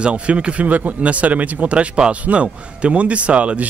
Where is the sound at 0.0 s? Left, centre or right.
Right.